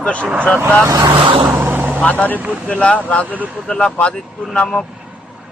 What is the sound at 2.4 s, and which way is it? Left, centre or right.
Speech, right.